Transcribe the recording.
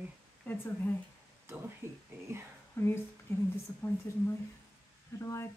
It's okay. Don't hate me. I'm used to getting disappointed in life. How do I?